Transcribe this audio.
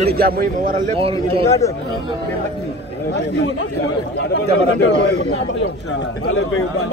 Jàmm yi ma waral lépp.